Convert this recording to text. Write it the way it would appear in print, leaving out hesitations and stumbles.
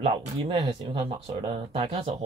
留意咩係閃粉墨水啦，大家就可。